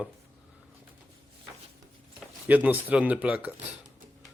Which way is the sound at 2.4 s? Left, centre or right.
Centre.